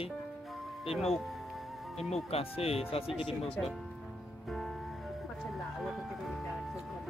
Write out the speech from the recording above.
Di mucca, sì, salsiccia di mucca. Ma c'è l'aria perché devi.